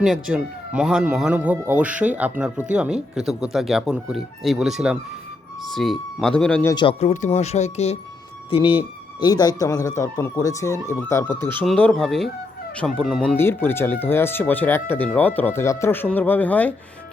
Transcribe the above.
একজন মহান মহানুভব, অবশ্যই আপনার প্রতিও আমি কৃতজ্ঞতা জ্ঞাপন করি। এই বলেছিলাম শ্রী মাধবীরঞ্জন চক্রবর্তী মহাশয়কে। তিনি এই দায়িত্ব আমাদের হাতে অর্পণ করেছেন এবং তারপর থেকে সুন্দরভাবে সম্পূর্ণ মন্দির পরিচালিত হয়ে আসছে। বছরে একটা দিন রথযাত্রাও সুন্দরভাবে হয়।